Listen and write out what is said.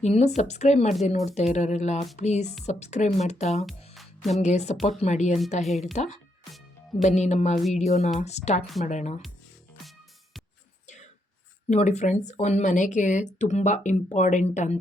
ಇನ್ನೂ ಸಬ್ಸ್ಕ್ರೈಬ್ ಮಾಡದೆ ನೋಡ್ತಾ ಇರೋರೆಲ್ಲ ಪ್ಲೀಸ್ ಸಬ್ಸ್ಕ್ರೈಬ್ ಮಾಡ್ತಾ ನಮಗೆ ಸಪೋರ್ಟ್ ಮಾಡಿ ಅಂತ ಹೇಳ್ತಾ ಬನ್ನಿ, ನಮ್ಮ ವಿಡಿಯೋನ ಸ್ಟಾರ್ಟ್ ಮಾಡೋಣ. ನೋಡಿ ಫ್ರೆಂಡ್ಸ್, ಒಂದು ಮನೆಗೆ ತುಂಬ ಇಂಪಾರ್ಟೆಂಟ್.